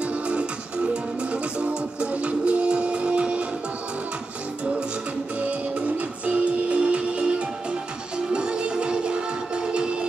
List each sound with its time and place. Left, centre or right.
0.0 s music: right
5.4 s music: right